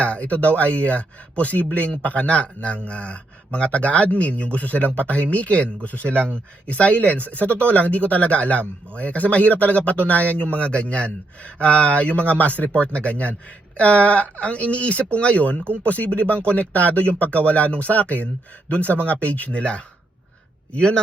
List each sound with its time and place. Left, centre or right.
0.0 s a man's voice: left
15.6 s speech: right
15.9 s a man's voice: left